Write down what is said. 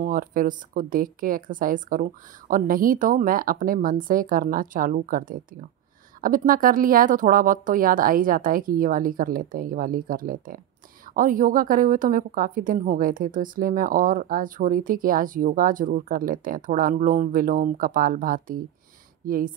और फिर उसको देख के एक्सरसाइज करूँ, और नहीं तो मैं अपने मन से करना चालू कर देती हूँ। अब इतना कर लिया है तो थोड़ा बहुत तो याद आ ही जाता है कि ये वाली कर लेते हैं, ये वाली कर लेते हैं। और योगा करे हुए तो मेरे को काफ़ी दिन हो गए थे, तो इसलिए मैं और आज हो रही थी कि आज योगा ज़रूर कर लेते हैं, थोड़ा अनुलोम विलोम, कपालभाति, यही।